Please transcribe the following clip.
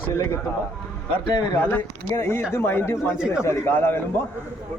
പൊസിഷനിലേക്ക് എത്തുമ്പോൾ കറക്റ്റായി വരും. അത് ഇങ്ങനെ ഈ ഇത് മൈൻഡ് മനസ്സിൽ വെച്ചാൽ മതി. കാലകലുമ്പോൾ.